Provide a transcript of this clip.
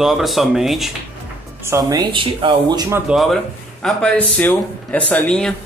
Dobra somente a última dobra, apareceu essa linha.